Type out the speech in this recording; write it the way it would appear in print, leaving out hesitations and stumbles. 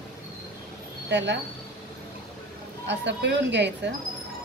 त्याला असं पिळून घ्यायचं.